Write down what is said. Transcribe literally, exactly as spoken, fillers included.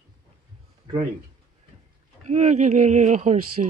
Drained. Look at the little horses.